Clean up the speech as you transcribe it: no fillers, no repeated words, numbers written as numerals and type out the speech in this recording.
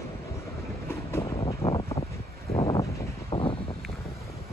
(no speech)